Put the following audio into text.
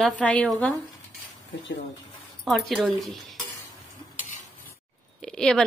Fry होगा और चिरौंजी। ये बन।